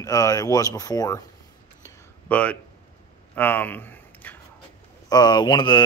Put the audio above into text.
it was before. But one of the